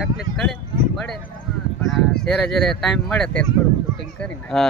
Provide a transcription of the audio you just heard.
તકલીફ પડે, પણ જ્યારે જ્યારે ટાઈમ મળે ત્યારે થોડુંક શૂટિંગ કરી નાખે.